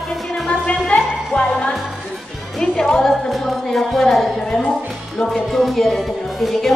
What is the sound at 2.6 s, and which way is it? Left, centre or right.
A man's voice, centre.